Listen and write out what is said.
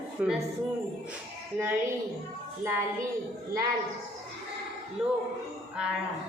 लसूण, नळी, लाली, लाल, लोक, काळा.